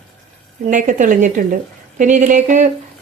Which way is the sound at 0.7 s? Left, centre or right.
Right.